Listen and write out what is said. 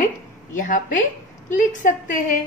यहाँ पे लिख सकते हैं।